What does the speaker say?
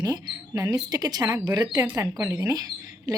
ನನ್ನಿಷ್ಟಕ್ಕೆ ಚೆನ್ನಾಗಿ ಬರುತ್ತೆ ಅಂತ ಅಂದ್ಕೊಂಡಿದ್ದೀನಿ.